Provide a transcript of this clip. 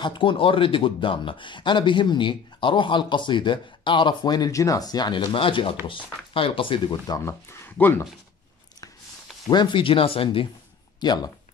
حتكون already قدامنا. أنا بهمني أروح على القصيدة اعرف وين الجناس، يعني لما اجي ادرس هاي القصيدة قدامنا قلنا وين في جناس عندي؟ يلا.